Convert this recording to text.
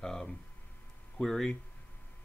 query.